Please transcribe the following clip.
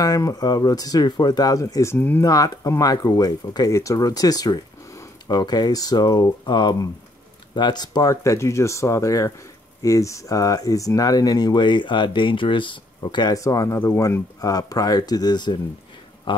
Rotisserie 4000 is not a microwave, okay? It's a rotisserie, okay? So that spark that you just saw there is not in any way dangerous, okay? I saw another one prior to this, and